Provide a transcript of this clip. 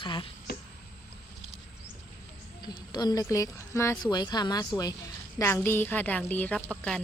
ค่ะ ต้นเล็กๆ มาสวยค่ะ มาสวย ด่างดีค่ะ ด่างดีรับประกัน